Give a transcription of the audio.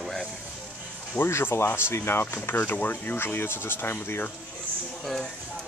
What happened. Where's your velocity now compared to where it usually is at this time of the year?